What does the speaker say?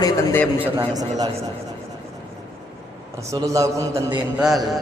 தந்தை அப்படின்னு சொல்றாங்க ஸல்லல்லாஹு அலைஹி வஸல்லம். ரசூலுல்லாவுக்கும் தந்தை என்றால்